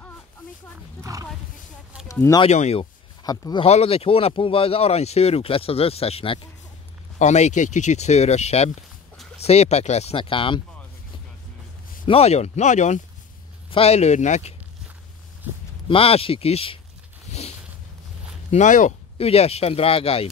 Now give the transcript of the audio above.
Amikor csutakoltuk is jött nagyon. Nagyon jó. Hát hallod, egy hónap múlva az arany szőrük lesz az összesnek, amelyik egy kicsit szőrösebb. Szépek lesznek ám. Nagyon, nagyon fejlődnek. Másik is. Na jó, ügyesen, drágáim.